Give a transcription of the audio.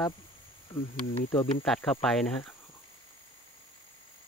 มีตัวบินตัดเข้าไปนะฮะ